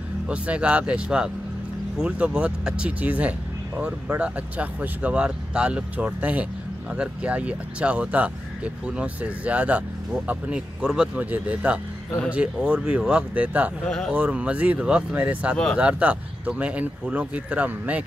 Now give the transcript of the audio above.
उसने कहा कि अशफाक, फूल तो बहुत अच्छी चीज़ है और बड़ा अच्छा खुशगवार ताल्लुक़ छोड़ते हैं, मगर क्या ये अच्छा होता कि फूलों से ज़्यादा वो अपनी कुर्बत मुझे देता, मुझे और भी वक्त देता और मज़ीद वक्त मेरे साथ गुजारता, तो मैं इन फूलों की तरह मैं।